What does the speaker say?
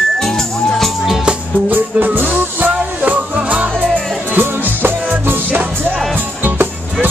With the roof right over our head, we'll share the shelter.